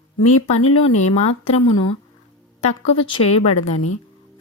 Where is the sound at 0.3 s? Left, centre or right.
Left.